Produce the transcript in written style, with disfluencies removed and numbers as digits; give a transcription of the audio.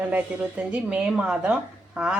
2025 மே மாதம்.